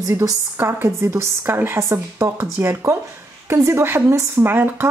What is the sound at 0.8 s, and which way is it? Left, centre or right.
Speech, right.